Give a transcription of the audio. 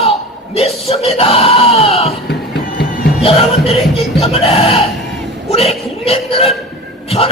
믿습니다. 여러분들이 있기 때문에 우리 국민들은.